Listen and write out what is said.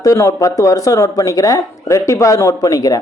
10 வருஷம் நோட் பண்ணிக்கிறேன், ரெட்டிப்பாக நோட் பண்ணிக்கிறேன்.